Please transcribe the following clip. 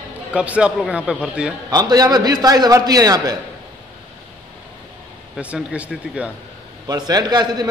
कब से आप लोग यहाँ पे भर्ती है? हम तो यहाँ पे 20 तारीख से भर्ती है। यहाँ पे पेशेंट की स्थिति क्या है? पेशेंट का स्थिति।